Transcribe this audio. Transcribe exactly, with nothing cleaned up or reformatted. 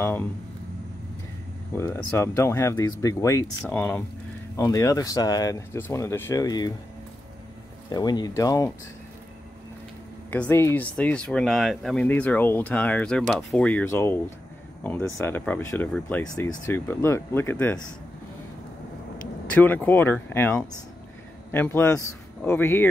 Um, so I don't have these big weights on them. On the other side, just wanted to show you that when you don't, because these, these were not, I mean, these are old tires. They're about four years old. On this side, I probably should have replaced these two, but look, look at this. Two and a quarter ounce, and plus over here,